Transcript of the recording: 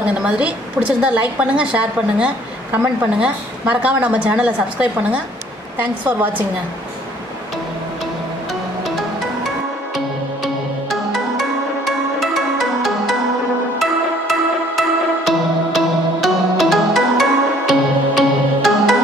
இந்த மாதிரி பிடிச்சிருந்தா லைக் பண்ணுங்கள், ஷேர் பண்ணுங்கள், கமெண்ட் பண்ணுங்கள். மறக்காமல் நம்ம சேனலை சப்ஸ்கிரைப் பண்ணுங்கள். Thanks for வாட்சிங்க.